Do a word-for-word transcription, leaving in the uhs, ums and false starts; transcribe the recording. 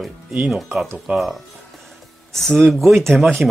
いいのかとか、すごい手間暇。